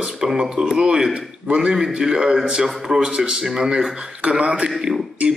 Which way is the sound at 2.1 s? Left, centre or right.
Right.